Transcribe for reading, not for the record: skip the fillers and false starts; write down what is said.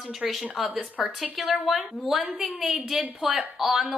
Concentration of this particular one. One thing they did put on the